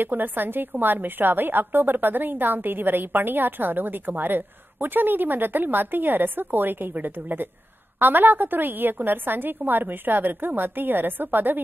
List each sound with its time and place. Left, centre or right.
0.0 s a woman's voice: right